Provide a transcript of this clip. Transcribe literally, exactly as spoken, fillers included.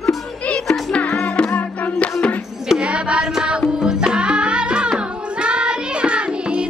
व्यवहारमा उतारौँ नारी हामी।